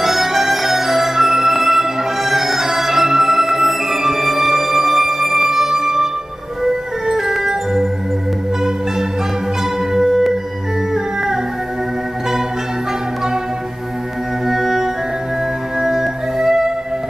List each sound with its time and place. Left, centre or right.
0.0 s music: centre
9.9 s music: centre
14.5 s music: centre